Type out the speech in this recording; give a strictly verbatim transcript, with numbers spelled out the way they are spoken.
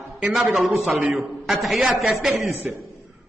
In nabiga lagu salliyo ataxiyaadkaas dhexdiisa.